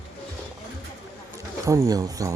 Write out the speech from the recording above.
ข้าวเหนียวสอง